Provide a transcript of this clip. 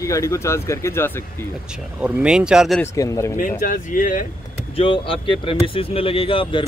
की गाड़ी को चार्ज करके जा सकती है। अच्छा, और मेन चार्जर इसके अंदर मिलता है? मेन चार्ज ये है जो आपके प्रेमिसेस में लगेगा, आप घर।